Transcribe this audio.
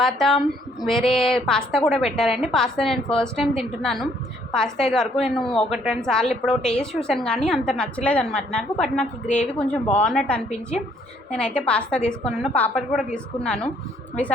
తర్వాత వేరే పాస్తా కూడా పెట్టారండి. పాస్తా నేను ఫస్ట్ టైం తింటున్నాను. పాస్తా ఇది వరకు నేను 1-2 సార్లు ఎప్పుడో టేస్ట్ చూసాను కానీ అంత నచ్చలేదు అనమాట నాకు. బట్ నాకు గ్రేవీ కొంచెం బాగున్నట్టు అనిపించి నేనైతే పాస్తా తీసుకున్నాను. పాపడ్ కూడా తీసుకున్నాను.